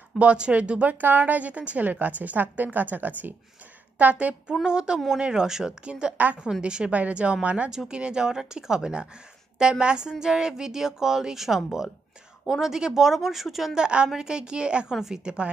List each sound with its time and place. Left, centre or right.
0.2 s a woman's voice: right
4.6 s a woman's voice: centre
13.7 s speech: centre
14.9 s speech: centre